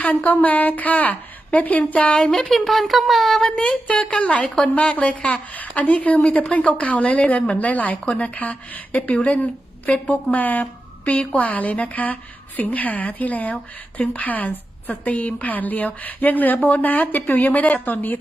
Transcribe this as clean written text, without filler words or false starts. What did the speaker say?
พันก็มาค่ะแม่พิมพ์ใจแม่พิมพ์พันก็มาวันนี้เจอกันหลายคนมากเลยค่ะ อันนี้คือมีแต่เพื่อนเก่าๆเลยเลยเหมือนหลาย ๆ คนนะคะยายปิวเล่น Facebook มาปีกว่าเลยนะคะ สิงหาที่แล้วถึงผ่าน stream ผ่าน reel ยังเหลือโบนัสยายปิวยังไม่ได้ตอนนี้